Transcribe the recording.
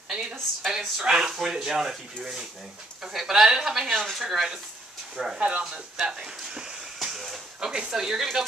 I need a strap. Point it down if you do anything. Okay, but I didn't have my hand on the trigger. I just had it on that thing. Yeah. Okay, so you're gonna go.